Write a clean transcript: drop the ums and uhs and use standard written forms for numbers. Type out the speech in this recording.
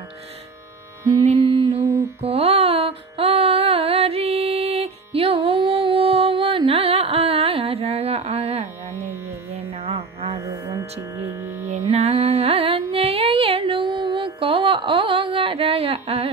నిన్ను కోరి యోనారు వంచి.